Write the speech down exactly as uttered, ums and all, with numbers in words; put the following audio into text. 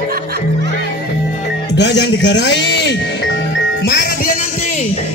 Udah jangan digarai. Marah dia nanti.